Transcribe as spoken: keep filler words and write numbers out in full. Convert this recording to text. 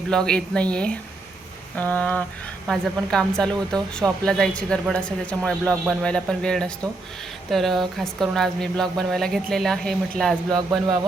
Blog येत नाही आहे. माझं पण काम चालू होतं, शॉपला जायची गडबड असते, त्याच्यामुळे ब्लॉग बनवायला पण वेळ नसतो. तर खास करून आज मी ब्लॉग बनवायला घेतलेला आहे. म्हटलं आज ब्लॉग बनवावं.